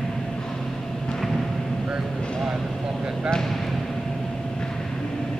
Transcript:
Very good. All right, let's walk that back.